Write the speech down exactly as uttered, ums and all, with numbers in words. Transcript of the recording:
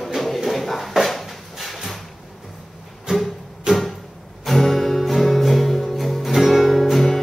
เล่นเองไม่ตาม